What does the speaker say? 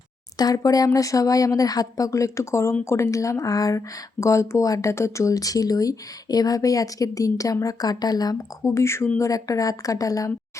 তারপরে আমরা সবাই আমাদের হাত পাগুলো একটু গরম করে নিলাম, আর গল্প আড্ডা তো চলছিলই। এভাবেই আজকের দিনটা আমরা কাটালাম। খুবই সুন্দর একটা রাত কাটালাম।